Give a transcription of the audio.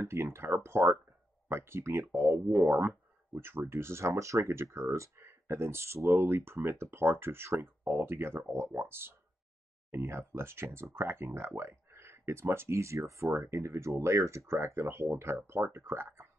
The entire part by keeping it all warm, which reduces how much shrinkage occurs, and then slowly permit the part to shrink all together all at once. And you have less chance of cracking that way. It's much easier for individual layers to crack than a whole entire part to crack.